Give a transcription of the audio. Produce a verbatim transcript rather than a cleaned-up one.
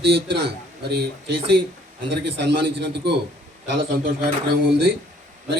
ఎత్తున మరి చేసి అందరికీ సన్మానించినందుకు చాలా సంతోష కార్యక్రమం ఉంది. మరి.